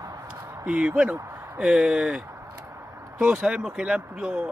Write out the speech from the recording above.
Y bueno, todos sabemos que el amplio